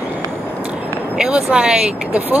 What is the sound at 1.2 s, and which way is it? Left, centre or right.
Speech, centre.